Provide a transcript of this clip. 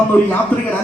ഒരു യാത്രികൻ.